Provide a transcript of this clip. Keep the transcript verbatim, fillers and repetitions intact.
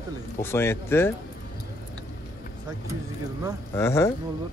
To'qson yetti. Sakkiz yuz yigirma. Aha. Nol bir.